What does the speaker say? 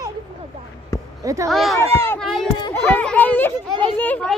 Elif kazandı. Evet arkadaşlar. Hayır. Elif, Elif.